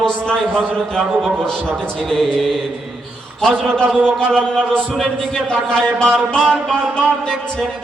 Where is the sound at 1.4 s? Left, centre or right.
Centre.